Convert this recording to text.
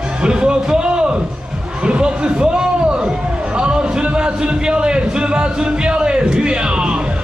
Vous le encore. Vous le plus fort. Alors, tout le bas, tout le pied en l'air, tout le bas, tout le pied en l'air. Ja.